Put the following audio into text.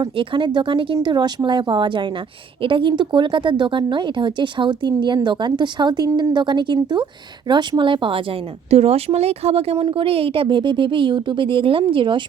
এখানের দোকানে কিন্তু রসমালাই পাওয়া যায় না। এটা কিন্তু কলকাতার দোকান নয়, এটা হচ্ছে সাউথ ইন্ডিয়ান দোকান। তো সাউথ ইন্ডিয়ান দোকানে কিন্তু রসমালাই পাওয়া যায় না। তো রসমালাই খাবো কেমন করে এইটা ভেবে ভেবে ইউটিউবে দেখলাম যে।